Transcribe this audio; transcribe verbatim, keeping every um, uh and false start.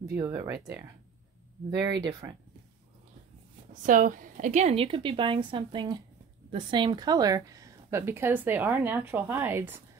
View of it right there. Very different. So again, you could be buying something the same color, but because they are natural hides,